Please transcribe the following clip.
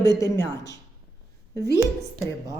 Бити м'яч. Він стрибав.